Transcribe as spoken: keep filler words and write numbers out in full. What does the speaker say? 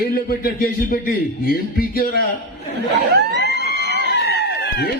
జైల్లో పెట్టారు కేసులు పెట్టి. ఏం పీకేరా? ఏం?